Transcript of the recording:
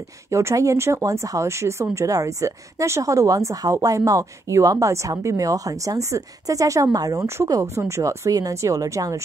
有传言称王子豪是宋喆的儿子。那时候的王子豪外貌与王宝强并没有很相似，再加上马蓉出轨宋喆，所以呢就有了这样的。